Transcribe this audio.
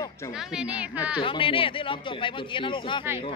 น้องเนเน่ค่ะ น้องเนเน่ที่ร้องจบไปเมื่อกี้นะลูกเนาะ ใช่ค่ะ